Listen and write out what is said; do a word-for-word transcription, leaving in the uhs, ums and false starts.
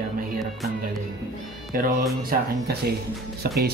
Mahirap tanggalin. Pero yung sa akin kasi, sa case